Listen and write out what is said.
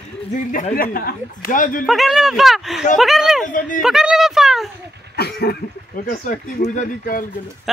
जा जुली। पकड़ ले पप्पा, पकड़ ले, पकड़ ले पप्पा। ओकर शक्ति भुजा निकाल गेलो।